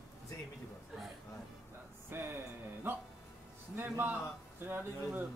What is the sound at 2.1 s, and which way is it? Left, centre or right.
Speech, right.